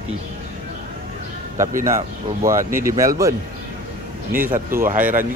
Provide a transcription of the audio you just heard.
Tapi nak buat ni di Melbourne. Ni satu hairan.